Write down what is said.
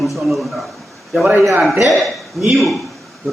వంశంలో ఉన్నాడు. ఎవరయ్యా అంటే నీవు.